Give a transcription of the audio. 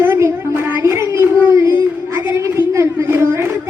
അമറാലിറങ്ങി പോൽ അതരവിൽ തിങ്കൾ ഫജറോറടുത്ത.